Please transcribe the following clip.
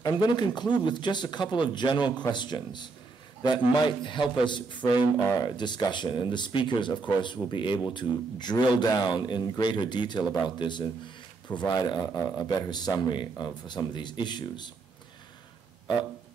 I'm going to conclude with just a couple of general questions that might help us frame our discussion. And the speakers, of course, will be able to drill down in greater detail about this and provide a better summary of some of these issues.